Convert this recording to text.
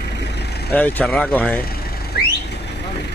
Vaya bicharracos, ¿eh?